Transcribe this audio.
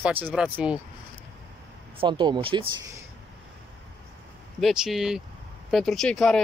Faceți brațul fantomă, știți? Deci, pentru cei care